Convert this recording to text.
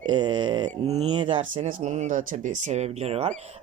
Niye derseniz bunun da tabi sebepleri var.